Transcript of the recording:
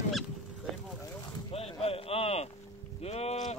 1 2.